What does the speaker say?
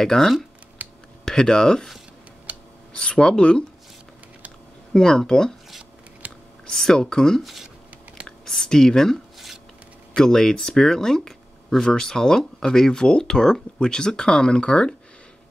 Bagon, Pidove, Swablu, Wurmple, Silcoon, Steven, Gallade Spirit Link, Reverse Holo of a Voltorb, which is a common card,